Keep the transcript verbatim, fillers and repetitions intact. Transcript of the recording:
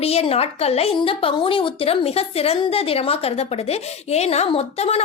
நாட்கள்ல இந்த பங்குனி உத்திரம் மிக சிறந்த தினமா கருதப்படுது. ஏன்னா மொத்தமான.